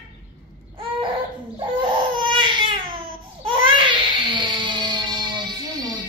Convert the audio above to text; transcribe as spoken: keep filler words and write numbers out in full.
جون.